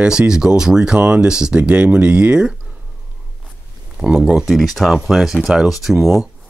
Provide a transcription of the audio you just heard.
Clancy's Ghost Recon. This is the game of the year. I'm gonna go through these Tom Clancy titles, two more.